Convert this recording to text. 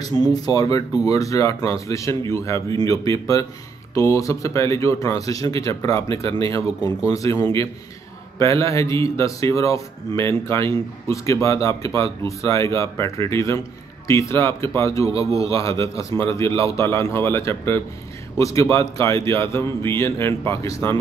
Move forward towards the translation you have in your paper. तो सबसे पहले जो ट्रांसलेशन के चैप्टर आपने करने हैं वो कौन कौन से होंगे। पहला है जी the saviour of Mankind, उसके बाद आपके पास दूसरा आएगा पैट्रियटिज्म, तीसरा आपके पास जो होगा वो होगा हज़रत अस्मा रज़ी अल्लाह तआला अन्हा वाला चैप्टर, उसके बाद कायद आज़म विजन एंड पाकिस्तान।